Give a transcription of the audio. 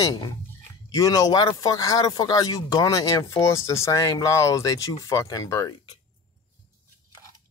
You know, how the fuck are you gonna enforce the same laws that you fucking break?